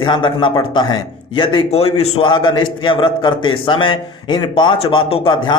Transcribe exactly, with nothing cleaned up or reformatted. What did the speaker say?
ध्यान रखना पड़ता है। यदि कोई भी सुहागन स्त्रियां व्रत करते समय इन पांच बातों का ध्यान।